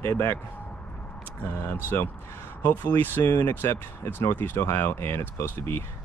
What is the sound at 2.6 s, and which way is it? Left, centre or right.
Speech, left.